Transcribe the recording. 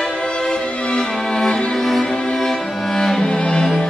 (no speech)